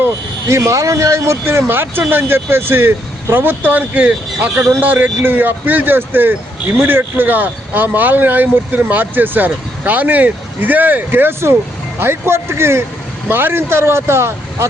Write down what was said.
ఈ మాల న్యాయమూర్తిని మార్చండి అని చెప్పేసి ప్రభుత్వానికి అక్కడున్న రెడ్లు అప్పీల్ చేస్తే ఇమీడియట్లుగా ఆ మాల న్యాయమూర్తిని మార్చేశారు. కానీ ఇదే కేసు హైకోర్టుకి మారిన తర్వాత ఆ